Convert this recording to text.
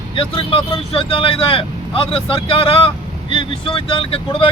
ಹೆಸರಿಗೆ ಮಾತ್ರ ವಿಶ್ವವಿದ್ಯಾಲಯ ಇದೆ. ಆದ್ರೆ ಸರ್ಕಾರ ಈ ವಿಶ್ವವಿದ್ಯಾಲಯಕ್ಕೆ ಕೊಡಬೇಕು.